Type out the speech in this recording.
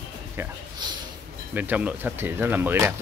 Bên trong nội thất thì rất là mới đẹp.